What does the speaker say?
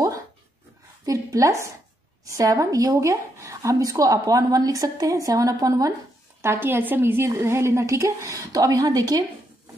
फिर प्लस 7, ये हो गया। हम इसको अपॉन 1 लिख सकते हैं, 7 अपॉन 1, ताकि एलसीएम इजी रहे लेना, ठीक है। तो अब यहाँ देखिए।